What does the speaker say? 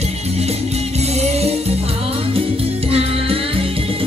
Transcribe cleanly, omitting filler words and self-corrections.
1 2 3